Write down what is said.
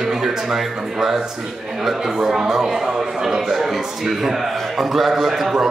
Be here tonight. I'm glad to let the world know. I love that piece too. I'm glad to let the world